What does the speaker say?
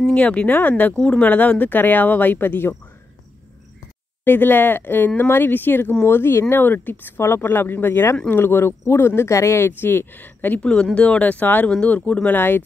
அப்படின்னா அந்த கூடு மேலே தான் வந்து கரையாக வாய்ப்பு அதிகம். இதில் இந்த மாதிரி விஷயம் இருக்கும்போது என்ன ஒரு டிப்ஸ் ஃபாலோ பண்ணலாம் அப்படின்னு பார்த்தீங்கன்னா, உங்களுக்கு ஒரு கூடு வந்து கரையாயிடுச்சு, கரிப்புழு வந்தோட சாறு வந்து ஒரு கூடு மேலே ஆயிடுச்சு.